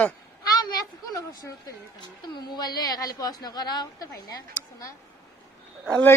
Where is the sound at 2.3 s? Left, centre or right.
Left.